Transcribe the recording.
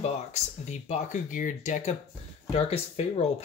Box the Bakugear Deca Darkest Faeroll.